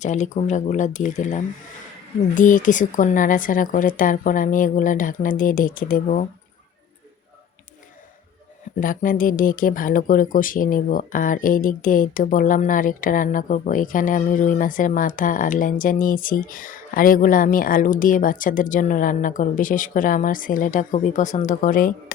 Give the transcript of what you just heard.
জালি কুমড়াগুলো দিয়ে দিলাম। দিয়ে কিছুক্ষণ নাড়াচাড়া করে তারপর আমি এগুলা ঢাকনা দিয়ে ঢেকে দেব। ঢাকনা দিয়ে ঢেকে ভালো করে কষিয়ে নেব। আর এই দিক দিয়ে এই তো বললাম না আরেকটা রান্না করব। এখানে আমি রুই মাছের মাথা আর লেঞ্জা নিয়েছি। আর এগুলো আমি আলু দিয়ে বাচ্চাদের জন্য রান্না করব। বিশেষ করে আমার ছেলেটা খুবই পছন্দ করে।